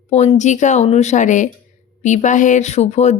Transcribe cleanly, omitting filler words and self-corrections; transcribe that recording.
পঞ্জিকা অনুসারে বিবাহের শুভ।